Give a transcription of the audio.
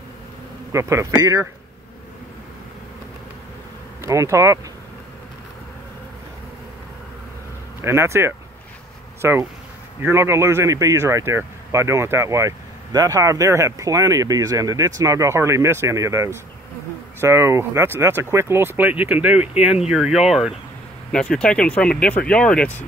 I'm gonna put a feeder on top, and that's it. So you're not gonna lose any bees right there by doing it that way. That hive there had plenty of bees in it. It's not gonna hardly miss any of those. So that's a quick little split you can do in your yard. Now, if you're taking them from a different yard, it's